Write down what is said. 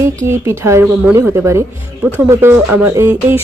কি পিঠা এরকম মনে হতে পারে। প্রথমত আমার এই